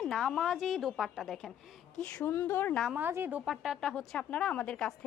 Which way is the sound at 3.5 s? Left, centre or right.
Centre.